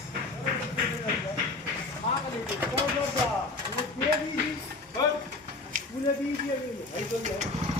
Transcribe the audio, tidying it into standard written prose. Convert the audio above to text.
তুলে দিয়েছি আমি।